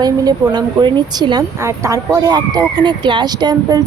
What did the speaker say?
মিলে প্রণাম করে নিচ্ছিলাম। আর তারপরে একটা ওখানে গ্লাস টেম্পল।